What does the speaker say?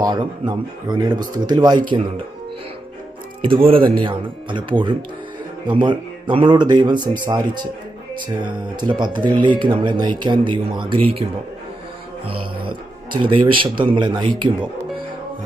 ഭാഗം നാം യോനയുടെ പുസ്തകത്തിൽ വായിക്കുന്നുണ്ട്. ഇതുപോലെ തന്നെയാണ് പലപ്പോഴും നമ്മളോട് ദൈവം സംസാരിച്ച് ചില പദ്ധതികളിലേക്ക് നമ്മളെ നയിക്കാൻ ദൈവം ആഗ്രഹിക്കുമ്പോൾ, ചില ദൈവശബ്ദം നമ്മളെ നയിക്കുമ്പോൾ.